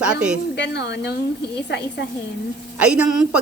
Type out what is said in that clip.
Sa ate. Yung gano'n, yung isa-isahin. Ay, nang pag